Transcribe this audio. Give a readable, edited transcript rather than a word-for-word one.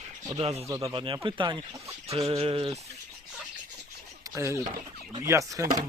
Od razu zadawania pytań, czy ja z chęcią.